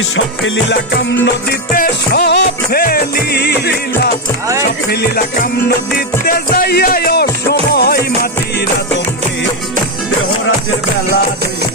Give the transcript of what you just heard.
সব ফেলিলা কাম নদীতে, সব ফেলিলা, সব ফেলিলা কাম নদীতে যাইয়া সময় মাটির আদম রে, দেহরাজের বেলা।